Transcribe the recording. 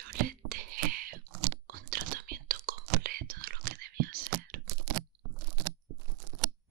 Yo le dejé un tratamiento completo de lo que debía hacer.